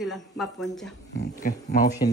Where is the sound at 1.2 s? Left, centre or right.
Left.